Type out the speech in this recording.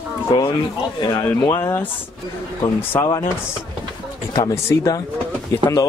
Con almohadas, con sábanas, esta mesita y estando.